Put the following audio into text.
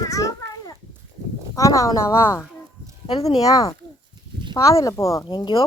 ஆனா அவனாவா எழுதுனியா? பாதையில் போ, எங்கேயோ.